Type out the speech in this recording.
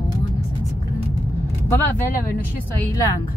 Wona sunscreen. Ngoba vele wena ushiswa ilanga.